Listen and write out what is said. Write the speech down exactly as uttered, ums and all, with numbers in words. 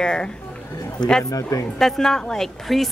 We got That's, nothing. That's not like pre.